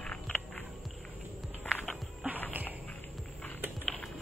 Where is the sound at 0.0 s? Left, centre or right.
Left.